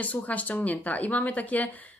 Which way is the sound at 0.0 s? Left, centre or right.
Left.